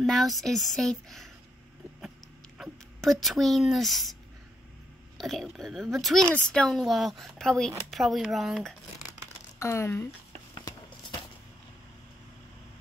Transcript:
Mouse is safe between the stone wall. Probably wrong.